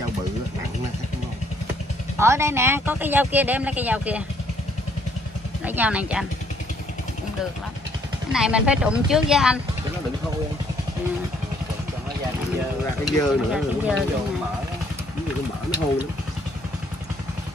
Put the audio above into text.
Dao bự nặng nè, ngon. Ở đây nè, có cái dao kia, để em lấy cái dao kia. Lấy dao này cho anh. Cũng được lắm. Cái này mình phải trụng trước với anh. Cho nó đừng hôi em. Ừ. Cho nó ra cái dơ. Ra cái dơ nữa. Ra cái dơ cái này. Mỡ. Cái mỡ nó hôi lắm.